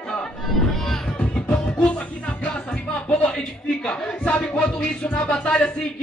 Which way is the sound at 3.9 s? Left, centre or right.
Left.